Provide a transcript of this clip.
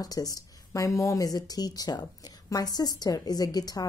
Artist. My mom is a teacher. My sister is a guitar.